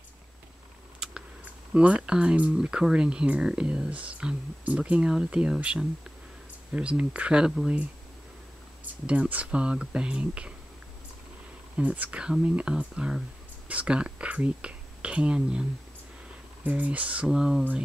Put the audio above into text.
What I'm recording here is I'm looking out at the ocean. There's an incredibly dense fog bank, and it's coming up our Scott Creek Canyon very slowly.